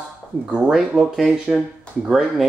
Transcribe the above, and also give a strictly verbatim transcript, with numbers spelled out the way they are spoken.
Great location, great neighborhood.